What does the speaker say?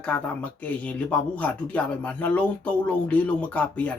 ကသာမကဲရင်လီဗာပူးဟာဒုတိယပိုင်းမှာနှလုံးသုံးလုံးလေးလုံးမကပေးရ။